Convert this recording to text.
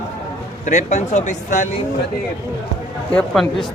5345 Pradeep. 53.